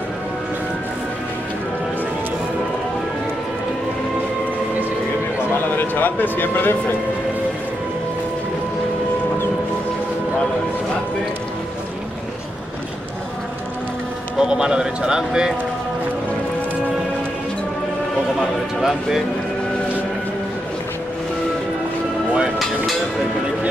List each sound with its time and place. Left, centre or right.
5.8 s speech: left
14.4 s speech: centre
18.8 s speech: centre